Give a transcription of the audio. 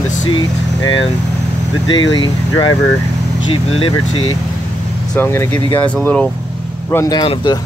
The seat and the daily driver Jeep Liberty. So I'm going to give you guys a little rundown of the